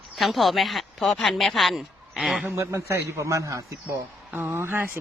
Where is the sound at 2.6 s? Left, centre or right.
Right.